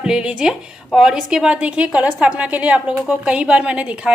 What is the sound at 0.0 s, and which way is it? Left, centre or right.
A woman's voice, centre.